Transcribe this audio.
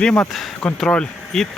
Клімат, контроль і